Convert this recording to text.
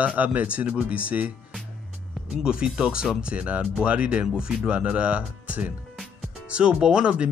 Ahmed Tinubu be say him go fit talk something and Buhari then go fit do another thing. So, but one of the